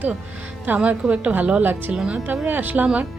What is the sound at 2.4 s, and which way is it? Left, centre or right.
Speech, right.